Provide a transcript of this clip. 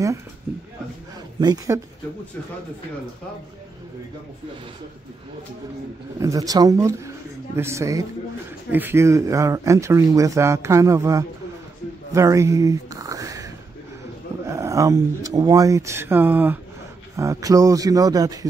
Here, naked. In the Talmud, they say, if you are entering with a kind of a very white clothes, you know that.